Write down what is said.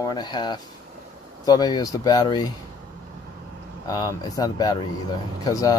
And a half. Thought maybe it was the battery. It's not the battery either, because